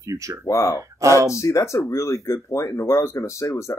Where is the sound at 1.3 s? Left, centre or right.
Left.